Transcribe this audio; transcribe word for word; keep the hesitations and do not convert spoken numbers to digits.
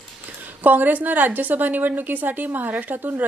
काँग्रेसनं राज्यसभा निवडणुकीसाठी महाराष्ट्रातून.